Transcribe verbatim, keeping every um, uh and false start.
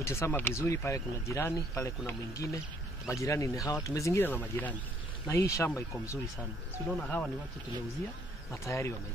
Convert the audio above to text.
Utazama vizuri pale kuna jirani, pale kuna mwingine, majirani ni hawa, tumezingira na majirani, na hii shamba iko mzuri sana. Si unaona hawa ni watu tumeuzia na tayari wame.